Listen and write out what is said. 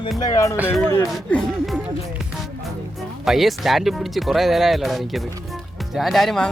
നിന്നെ കാണൂലേ വീഡിയോ? പയ്യെ സ്റ്റാൻഡ് പിടിച്ച് കുറേ നേരമായല്ലോടാ എനിക്കത്. സ്റ്റാൻഡ് ആരും.